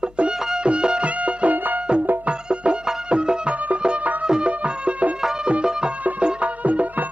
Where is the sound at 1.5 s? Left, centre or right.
Right.